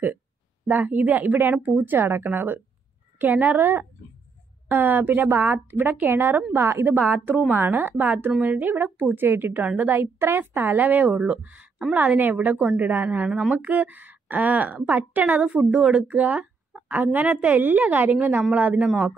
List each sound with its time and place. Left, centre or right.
0.7 s a woman's voice: right
7.0 s a woman's voice: right